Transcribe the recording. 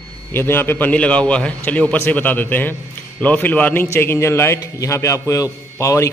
ये तो यहाँ पे पन्नी लगा हुआ है, चलिए ऊपर से ही बता देते हैं। Low fuel warning, check engine light, यहाँ पे आपको पावर।